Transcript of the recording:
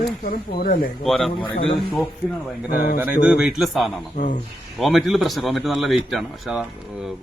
സ്ഥലം പോരല്ലേ? പോരാ പോരാ. ഇത് സ്റ്റോക്കിനാണ് ഭയങ്കര, കാരണം ഇത് വെയിറ്റ്ലെസ് സാധനമാണ്. റോ മെറ്റീരിയൽ പ്രശ്നം, റോ മെറ്റീരിയൽ നല്ല വെയിറ്റ് ആണ്. പക്ഷെ.